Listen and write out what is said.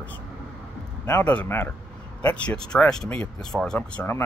Now it doesn't matter. That shit's trash to me as far as I'm concerned. I'm not.